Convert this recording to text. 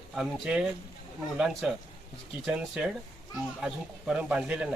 आमचे मुलांचं kitchen shed अजून पर्यंत बांधलेलं नाही.